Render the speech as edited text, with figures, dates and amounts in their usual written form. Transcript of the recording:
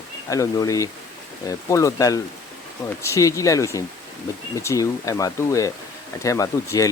အဲ့လိုမျိုးလေးပွတ်လို့တက်ခြေကြည့်လိုက်လို့ရှိရင်မကြေဘူး။အဲ့မှာသူ့ရဲ့အထဲမှာသူ့ဂျယ်။